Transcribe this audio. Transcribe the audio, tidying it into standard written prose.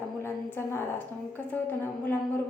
मुलांचा नाद असतो, मग कसं होतं ना मुलांबरोबर.